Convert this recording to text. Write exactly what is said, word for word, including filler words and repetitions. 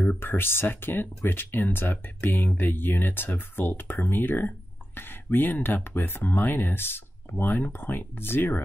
Per second, which ends up being the units of volt per meter, we end up with minus one point zero.